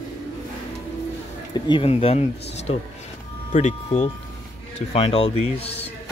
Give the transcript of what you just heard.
But even then, this is still pretty cool to find all these.